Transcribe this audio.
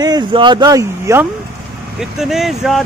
ज़्यादा यम, इतने ज़्यादा।